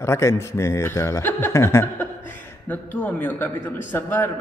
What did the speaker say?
Rakennusmiehiä täällä? No tuomiokapitulissa varmasti.